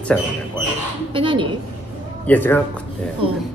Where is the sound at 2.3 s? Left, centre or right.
Centre.